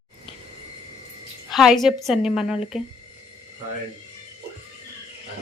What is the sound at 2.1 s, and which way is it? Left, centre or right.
Speech, centre.